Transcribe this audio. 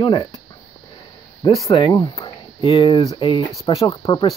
Unit. This thing is a special purpose